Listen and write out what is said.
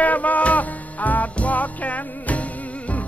Out walking.